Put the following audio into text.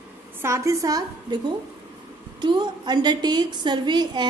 साथ ही साथ देखो, to undertake survey.